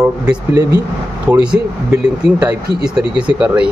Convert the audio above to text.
और डिस्प्ले भी थोड़ी सी ब्लिंकिंग टाइप की इस तरीके से कर रही है।